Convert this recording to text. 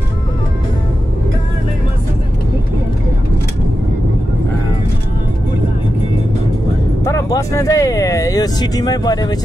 तर बस्न चाहिँ यो सिटीमै परेपछि।